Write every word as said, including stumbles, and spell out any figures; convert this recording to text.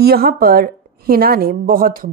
यहाँ पर हिना ने बहुत।